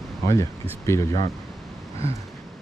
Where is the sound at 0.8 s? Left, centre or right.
Centre.